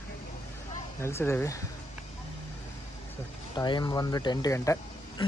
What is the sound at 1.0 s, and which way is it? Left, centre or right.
Speech, centre.